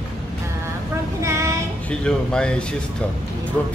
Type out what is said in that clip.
From Penang. She's my sister from.